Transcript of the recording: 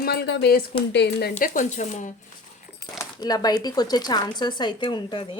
నార్మల్గా వేసుకుంటే ఏంటంటే కొంచెము ఇలా బయటికి వచ్చే ఛాన్సెస్ అయితే ఉంటుంది.